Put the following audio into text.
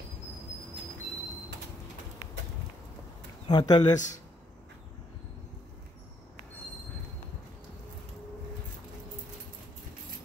ང་ད་ལེས།